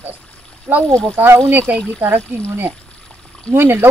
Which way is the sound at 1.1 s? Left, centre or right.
Right.